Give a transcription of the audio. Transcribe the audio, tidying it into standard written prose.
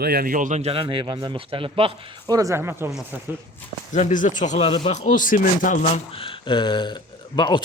Yəni yoldan gələn heyvanda müxtəlif. Bax, ora zəhmət olmasa tut. Məsələn, bizdə çoxları bax o simentalla bax.